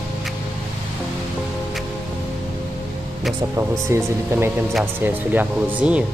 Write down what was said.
Vou mostrar pra vocês, ali também temos acesso ali à cozinha.